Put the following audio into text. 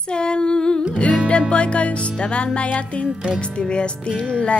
Sen yhden poikaystävän mä jätin tekstiviestillä.